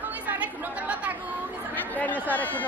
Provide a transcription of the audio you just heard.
Ngisore Gunung Kelud aku. Kayak ngisore Gunung.